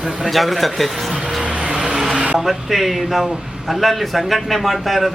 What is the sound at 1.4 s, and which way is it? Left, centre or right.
Vehicle, right.